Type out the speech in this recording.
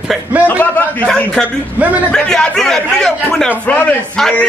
Pɛ. Kanka bi. Me de ade yɛ de yɛ nkunam. Florence. Ade.